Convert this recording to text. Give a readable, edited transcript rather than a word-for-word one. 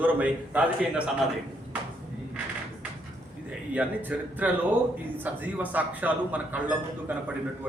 దూరమై రాజకీయంగా సమాధి. ఇవన్నీ చరిత్రలో ఈ సజీవ సాక్ష్యాలు మన కళ్ళ ముందు కనపడినటువంటి.